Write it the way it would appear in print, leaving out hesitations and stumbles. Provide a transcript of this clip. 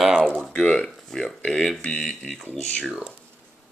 Now we're good. We have A and B equals 0.